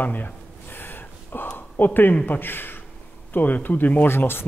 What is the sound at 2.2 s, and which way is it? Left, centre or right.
Speech, left.